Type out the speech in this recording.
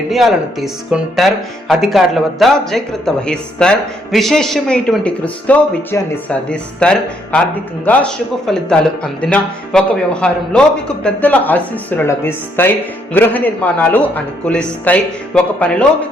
నిర్ణయాలను తీసుకుంటారు. అధికారుల వద్ద జాగ్రత్త వహిస్తారు. విశేషమైనటువంటి కృషితో విజయాన్ని సాధిస్తారు. ఆర్థికంగా శుభ ఫలితాలు అందిన ఒక వ్యవహారంలో మీకు పెద్దల ఆశీస్సులు లభిస్తాయి. గృహ నిర్మాణాలు అనుకూలిస్తాయి. ఒక పనిలో.